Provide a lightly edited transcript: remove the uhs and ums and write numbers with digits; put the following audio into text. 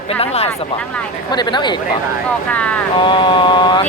เป็นนางร้ายซะบ่ นางร้าย ไม่ได้เป็นนางเอกบ่ พอค่ะ อ๋อ